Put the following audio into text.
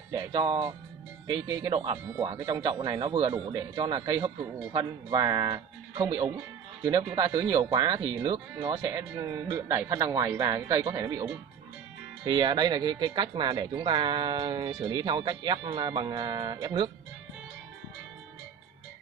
Để cho cái độ ẩm của cái trong chậu này nó vừa đủ để cho là cây hấp thụ phân và không bị úng. Chứ nếu chúng ta tưới nhiều quá thì nước nó sẽ đẩy phân ra ngoài và cái cây có thể nó bị úng. Thì đây là cái cách mà để chúng ta xử lý theo cách ép bằng ép nước.